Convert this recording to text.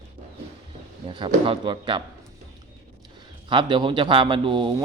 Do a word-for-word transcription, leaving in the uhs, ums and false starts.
เนี่ยครับเข้าตัวกลับ ครับเดี๋ยวผมจะพามาดู